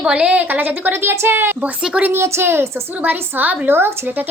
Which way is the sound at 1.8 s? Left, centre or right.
Centre.